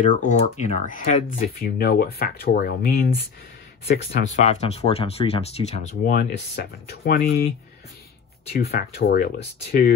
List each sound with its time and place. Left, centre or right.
0.2 s speech: left
8.5 s speech: left